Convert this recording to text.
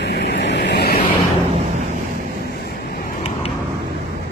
(no speech)